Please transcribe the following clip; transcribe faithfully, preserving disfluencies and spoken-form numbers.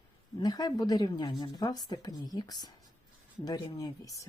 Нехай буде рівняння два в степені х дорівнює вісім.